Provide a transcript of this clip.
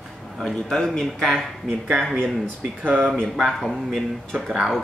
និយាយទៅមានកាសមាន speaker មានបាសធំមានឈុតខារ៉ាអូ។